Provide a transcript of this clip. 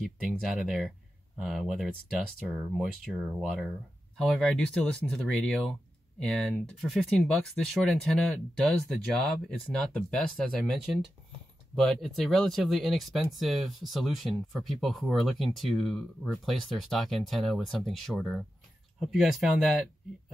Keep things out of there, whether it's dust or moisture or water. However, I do still listen to the radio, and for 15 bucks, this short antenna does the job. It's not the best, as I mentioned, but it's a relatively inexpensive solution for people who are looking to replace their stock antenna with something shorter. Hope you guys found that